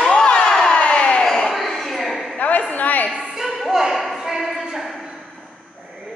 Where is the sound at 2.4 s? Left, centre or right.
Left.